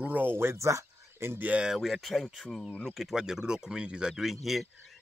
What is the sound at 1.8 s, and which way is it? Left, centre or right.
Speech, centre.